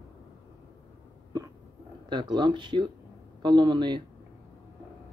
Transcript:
Так, лампочки поломанные.